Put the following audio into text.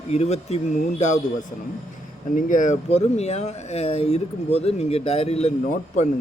23வது வசனம். நீங்கள் பொறுமையாக இருக்கும்போது நீங்கள் டைரியில் நோட் பண்ணுங்க.